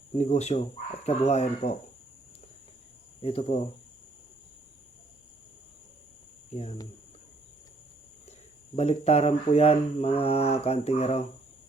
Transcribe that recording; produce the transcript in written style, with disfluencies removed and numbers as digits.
Negosyo at kabuhayan po. Ito po. Yan. Baliktaran po yan, mga kaantingero.